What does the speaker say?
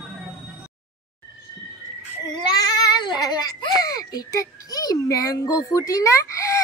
লা লা লা, এটা কি ম্যাঙ্গো ফুটি না?